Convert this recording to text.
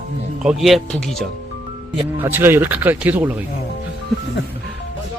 거기에 북이전. 가치가 이렇게 계속 올라가 있고.